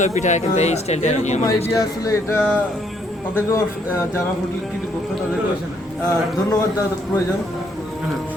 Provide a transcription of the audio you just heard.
পিঠা কিন্তু এই স্টাইলটা। এরকম আইডিয়া আসলে এটা তাদেরকেও, যারা হোটেল কর্তৃপক্ষ তাদেরকে ধন্যবাদ দেওয়া প্রয়োজন।